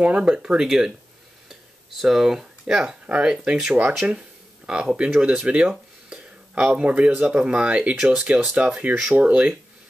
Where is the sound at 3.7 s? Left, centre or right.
Right.